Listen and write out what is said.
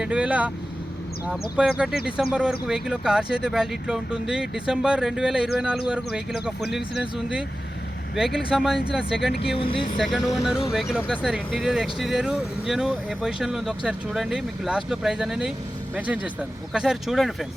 2031 December వరకు vehicle యొక్క RC అయితే వ్యాలిడిటీలో ఉంటుంది. డిసెంబర్ 2024 వరకు వెహికల్ యొక్క ఫుల్ ఇన్సూరెన్స్ ఉంది. వెహికల్కి సంబంధించిన సెకండ్ కీ ఉంది, second owner. Vehicle ఒక్కసారి interior, exterior, engine ఏ పొజిషన్లో ఉందో ఒకసారి చూడండి. మీకు లాస్ట్లో ప్రైస్ అనేది మెన్షన్ చేస్తాను, ఒకసారి చూడండి ఫ్రెండ్స్.